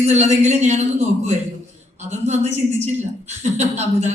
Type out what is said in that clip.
എന്നുള്ളതെങ്കിലും ഞാനൊന്ന് നോക്കുമായിരുന്നു. അതൊന്നും അന്ന് ചിന്തിച്ചില്ല. അമിതാഭ്.